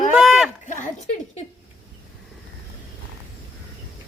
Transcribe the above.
കാറ്റടിക്കുന്നു.